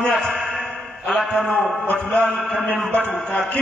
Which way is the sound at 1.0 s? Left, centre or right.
Centre.